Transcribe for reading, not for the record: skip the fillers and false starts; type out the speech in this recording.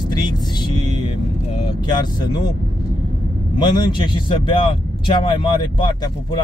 Stricți și chiar să nu mănânce și să bea cea mai mare parte a populației.